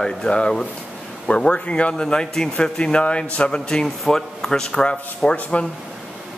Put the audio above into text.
We're working on the 1959 17-foot Chris Craft Sportsman.